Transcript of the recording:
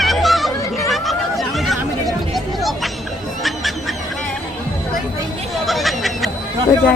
তো।